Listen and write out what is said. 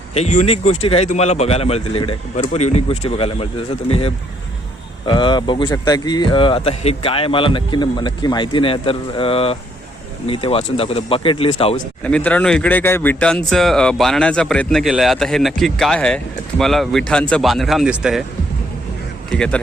हे युनिक गोष्टी काही तुम्हाला बघायला मिळतील इकडे. भरपूर युनिक गोष्टी बघायला मिळतील. जसं तुम्ही हे बघू शकता की आता हे काय मला नक्की नक्की माहिती नाही, तर मी ते वाचून दाखवतो. Bucket list house. आणि मित्रांनो, इकडे काय विटांचं बांधण्याचा प्रयत्न केला आहे. आता हे नक्की काय आहे? तुम्हाला विटांचं बांधकाम दिसतं आहे. ठीक आहे, तर.